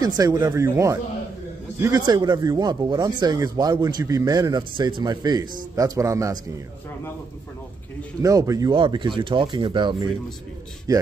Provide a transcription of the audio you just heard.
Can say whatever you want. You can say whatever you want, but what I'm saying is, why wouldn't you be man enough to say it to my face? That's what I'm asking you. Sir, I'm not looking for an altercation. No, but you are, because you're talking about me. Freedom of speech. Yeah.